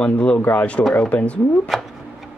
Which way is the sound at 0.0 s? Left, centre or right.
Left.